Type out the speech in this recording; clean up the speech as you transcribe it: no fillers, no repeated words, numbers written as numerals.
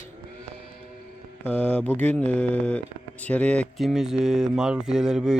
Bugün seraya ektiğimiz marul fideleri böyle.